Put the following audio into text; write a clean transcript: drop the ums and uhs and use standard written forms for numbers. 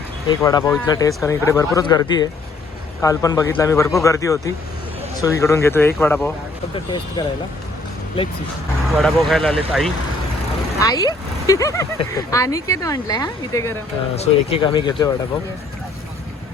एक वडापाव इथला टेस्ट, कारण इकडे भरपूरच गर्दी आहे. काल पण बघितलं आम्ही, भरपूर गर्दी होती. सो इकडून घेतो एक वडापाव फक्त टेस्ट करायला. Let's see. Vada pav खायला आलेत आई. आई अनिकेत म्हटलंय हा इथे गरम. सो एक एक आम्ही घेतोय वडापाव.